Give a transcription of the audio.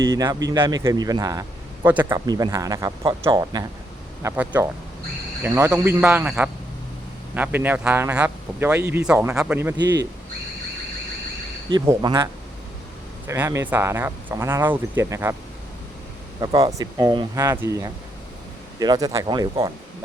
นะวิ่งได้ไม่เคยมีปัญหา ก็จะกลับมีปัญหานะครับ เพราะจอดนะฮะนะเพราะจอด อย่างน้อยต้องวิ่งบ้างนะครับ นะเป็นแนวทางนะครับ ผมจะไว้ EP 2นะครับ วันนี้วันที่ 26มั้งฮะ ใช่ไหมฮะเมษานะครับ2567นะครับ แล้วก็ 10โมง5ทีครับ เดี๋ยวเราจะถ่ายของเหลวก่อน